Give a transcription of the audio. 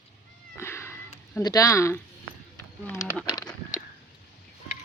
வந்துட்டான், அவ்வளோதான்.